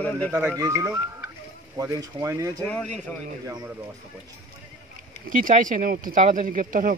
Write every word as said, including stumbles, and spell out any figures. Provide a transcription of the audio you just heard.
নেতারা গিয়েছিল, কদিন সময় নিয়েছে যে আমরা ব্যবস্থা করছি। কি চাইছেন? তাড়াতাড়ি গ্রেপ্তার হোক।